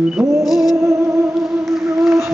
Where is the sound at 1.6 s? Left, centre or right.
Centre.